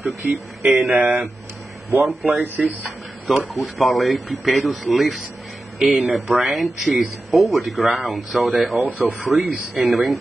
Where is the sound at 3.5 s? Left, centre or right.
Centre.